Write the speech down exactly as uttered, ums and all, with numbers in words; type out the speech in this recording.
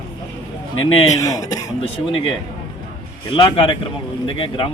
ನಿನ್ನೆ ಏನು ಒಂದು ಶಿವನಿಗೆ ಎಲ್ಲ ಕಾರ್ಯಕ್ರಮಗಳೊಂದಿಗೆ ಗ್ರಾಮ.